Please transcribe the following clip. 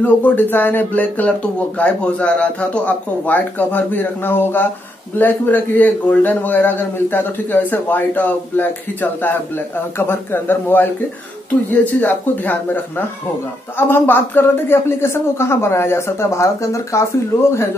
Logo design है black colour तो वो गायब हो जा रहा था। तो आपको व्हाइट कवर भी रखना होगा, ब्लैक भी रखिए, गोल्डन वगैरह अगर मिलता है तो ठीक है, वैसे व्हाइट और ब्लैक ही चलता है ब्लैक कवर के अंदर मोबाइल के। तो ये चीज आपको ध्यान में रखना होगा। तो अब हम बात कर रहे थे कि एप्लीकेशन को कहाँ बनाया जा सकता है। भारत के अंदर काफी लोग हैं जो